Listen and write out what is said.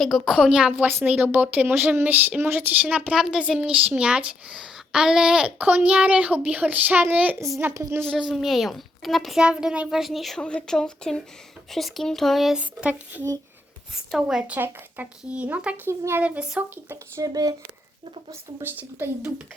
Tego konia własnej roboty. Możecie się naprawdę ze mnie śmiać, ale koniary, hobby horsiary na pewno zrozumieją. Tak naprawdę najważniejszą rzeczą w tym wszystkim to jest taki stołeczek, taki, no taki w miarę wysoki, taki, żeby no po prostu byście tutaj dupkę.